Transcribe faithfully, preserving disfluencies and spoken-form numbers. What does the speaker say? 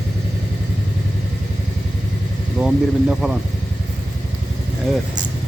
Bu da on bir binde falan. Evet.